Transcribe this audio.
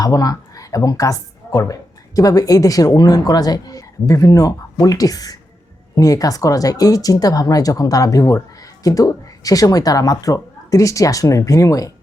ভাবনা এবং কাজ করবে, কীভাবে এই দেশের উন্নয়ন করা যায়, বিভিন্ন পলিটিক্স নিয়ে কাজ করা যায়, এই চিন্তা ভাবনায় যখন তারা বিভোর, কিন্তু সে সময় তারা মাত্র 30টি আসনের বিনিময়ে।